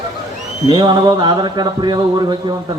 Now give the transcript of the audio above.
ನೀವು ಅನ್ಬೋದು Aadhaar card free ಅದ ಊರಿಗೆ ಹೋಗ್ತೀವಂತ.